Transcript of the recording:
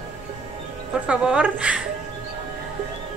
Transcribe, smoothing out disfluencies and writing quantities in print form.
Por favor.